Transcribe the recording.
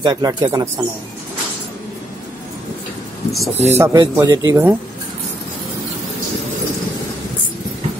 Backlight का connection है। सफेद पॉजिटिव है।